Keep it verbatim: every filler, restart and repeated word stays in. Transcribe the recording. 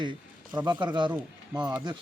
ప్రభాకర్ గారు మా అధ్యక్ష.